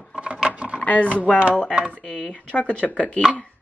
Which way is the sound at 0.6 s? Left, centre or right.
Right.